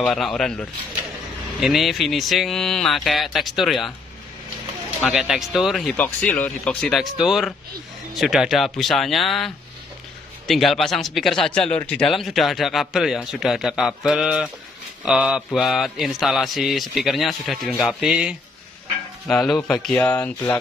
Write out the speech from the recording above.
Warna oranye lur. Ini finishing pakai tekstur ya. Pakai tekstur hipoksi lur, hipoksi tekstur. Sudah ada busanya. Tinggal pasang speaker saja lur. Di dalam sudah ada kabel ya, sudah ada kabel buat instalasi speakernya sudah dilengkapi. Lalu bagian belakang.